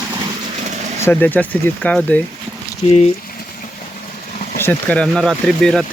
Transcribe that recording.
सध्याच्या स्थितीत काय होतं आहे की शेतकऱ्यांना रात्री बेरात्री.